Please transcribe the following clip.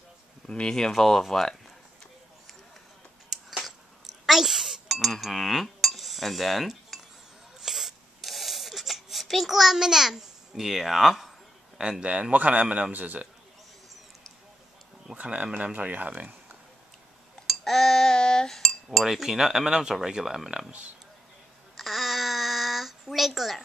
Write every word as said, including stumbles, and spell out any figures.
Medium bowl of what? Ice. Mm-hmm. And then? Sprinkle M and M. Yeah. And then, what kind of M and M's is it? What kind of M and M's are you having? Uh. Were they peanut M and M's or regular M and M's? Uh, regular.